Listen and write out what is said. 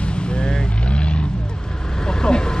Piękne.